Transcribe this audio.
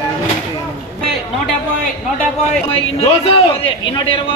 170, 170, 220, 220.